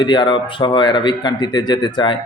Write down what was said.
আরব সহ অ্যারাবিক কান্ট্রিতে যেতে চায়।